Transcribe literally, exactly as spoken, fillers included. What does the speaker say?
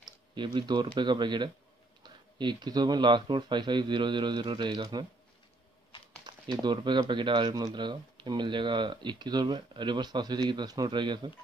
ये भी दो रुपये का पैकेट है। ये इक्कीस सौ में last note five five zero zero zero रहेगा इसमें। ये दो रुपये का पैकेट है आर्य मल्होत्रा का, ये मिल जाएगा इक्कीस सौ रुपये। रिवर्स सात की दस नोट रहेगा इसमें।